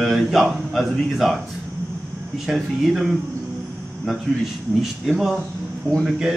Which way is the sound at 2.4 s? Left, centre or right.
Centre.